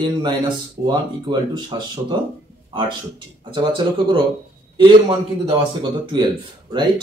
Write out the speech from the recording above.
N minus 1 equal to 768। আচ্ছা বাচ্চা লক্ষ্য করো, এর মান কিন্তু দেওয়া আছে কত? 12, রাইট?